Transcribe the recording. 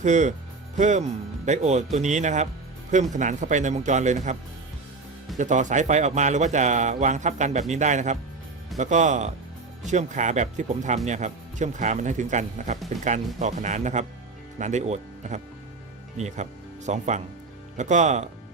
คือเพิ่มไดโอดตัวนี้นะครับ เพิ่มขนานเข้าไปในวงจรเลยนะครับ จะต่อสายไฟออกมาหรือว่าจะวางทับกันแบบนี้ได้นะครับ แล้วก็เชื่อมขาแบบที่ผมทำเนี่ยครับ เชื่อมขามันให้ถึงกันนะครับ เป็นการต่อขนานนะครับ ขนานไดโอดนะครับ นี่ครับสองฝั่ง แล้วก็